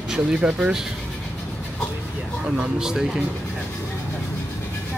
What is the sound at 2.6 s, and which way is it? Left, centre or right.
Speech, centre.